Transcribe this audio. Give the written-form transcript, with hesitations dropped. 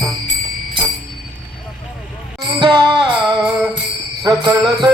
सकळ.